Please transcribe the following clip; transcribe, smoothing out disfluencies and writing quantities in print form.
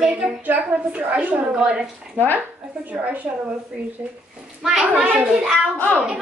Makeup, Jack, I put your eyeshadow out. What? I put your eyeshadow out for you to take. My kid out. Oh.